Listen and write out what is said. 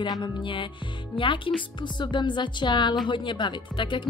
Mě nějakým způsobem začal hodně bavit. Tak jak